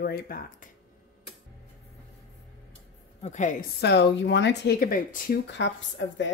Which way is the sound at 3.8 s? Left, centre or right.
Left.